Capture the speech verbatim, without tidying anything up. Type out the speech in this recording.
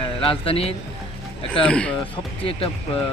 রাজধানীর একটা আহ, সবচেয়ে একটা।